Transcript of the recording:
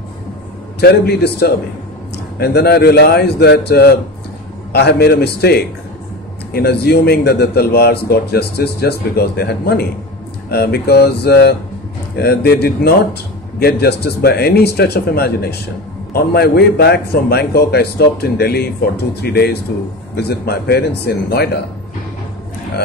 Terribly disturbing. And then I realized that I have made a mistake in assuming that the Talwars got justice just because they had money, because they did not get justice by any stretch of imagination. On my way back from Bangkok, I stopped in Delhi for 2-3 days to visit my parents in Noida.